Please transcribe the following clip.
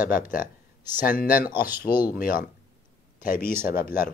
Səbəb də səndən asılı olmayan təbii səbəblər.